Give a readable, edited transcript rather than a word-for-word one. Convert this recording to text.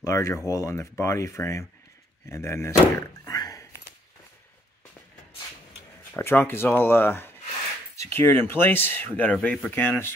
Larger hole in the body frame, and then this here. Our trunk is all secured in place. We got our vapor canister.